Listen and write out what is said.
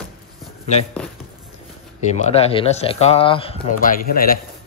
Đây. Thì mở ra thì nó sẽ có màu vàng như thế này đây.